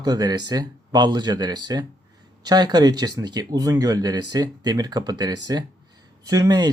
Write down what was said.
Deresi, Ballıca Deresi, Çaykara ilçesindeki Uzungöl Deresi, Demirkapı Deresi, Sürmene.